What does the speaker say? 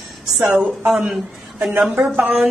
So a number bond.